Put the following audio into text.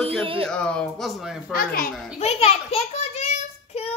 Look at the what's the name first? Okay, we got pickle juice, Cool.